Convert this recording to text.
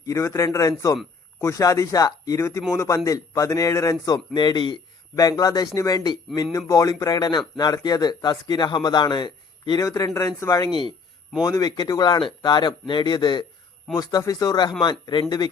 22 റൺസും കുഷാദിഷ 23 പന്തിൽ 17 റൺസും നേടി. ബംഗ്ലാദേശിന് വേണ്ടി മിന്നും ബോളിംഗ് പ്രകടനം നടത്തിയത് തസ്കിൻ അഹമ്മദാണ്. 22 റൺസ് വഴങ്ങി 3 വിക്കറ്റുകളാണ് താരം നേടിയത്. മുസ്തഫിസുർ റഹ്മാൻ 2.